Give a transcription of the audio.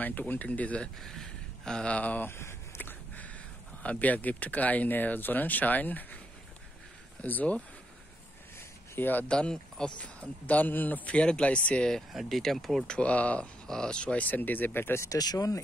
Meinte unten diese Berg gibt keine Sonnenschein. So hier dann vier Gleise die Temperatur zwischen diese Wetterstation.